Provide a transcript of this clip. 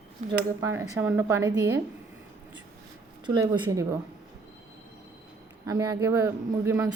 জগে সামান্য পানি দিয়ে চুলায় বসিয়ে নিব। আমি আগে মুরগির মাংস।